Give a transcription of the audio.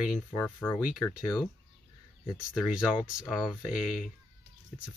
Waiting for a week or two. It's the results of it's a